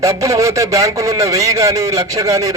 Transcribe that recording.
డబ్బులు పోతే బ్యాంకులు ఉన్న 1000 కానీ 1,00,000 కానీ.